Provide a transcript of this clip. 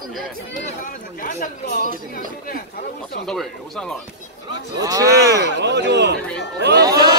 예. 앞손 더블 오상원. 그렇지. 좋아.